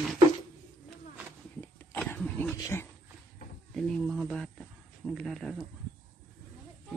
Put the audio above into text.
Alam mo siya. Doon yung mga bata naglalaro.